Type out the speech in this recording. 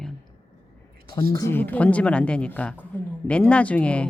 번지면 안 되니까. 맨 나중에.